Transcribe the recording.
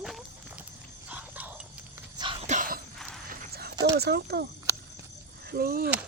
สองตัว สองตัว สองตัว สองตัว นี่